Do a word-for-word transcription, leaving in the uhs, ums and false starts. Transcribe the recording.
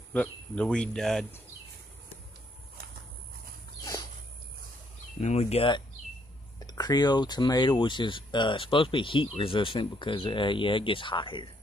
Look, the weed died. And then we got the Creole tomato, which is uh, supposed to be heat resistant because, uh, yeah, it gets hot here.